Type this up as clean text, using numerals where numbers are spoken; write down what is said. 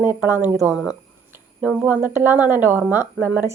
ഇപ്പോഴാണെന്ന് എനിക്ക് തോന്നുന്നു. ഇതിന് മുമ്പ് വന്നിട്ടില്ല എന്നാണ് എന്റെ ഓർമ്മ. മെമ്മറി.